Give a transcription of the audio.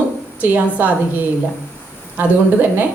ചെയ്യാൻ സാധിക്കുകയില്ല. അതുകൊണ്ട് തന്നെ.